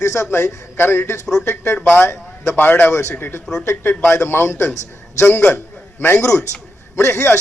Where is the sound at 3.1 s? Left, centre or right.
Left.